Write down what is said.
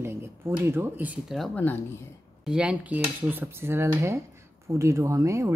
लेंगे। पूरी रो इसी तरह बनानी है। डिजाइन की एक रो सबसे सरल है। पूरी रो हमें।